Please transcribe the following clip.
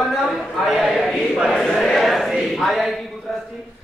IIT परिसरे अस्ति। IIT कुत्र अस्ति?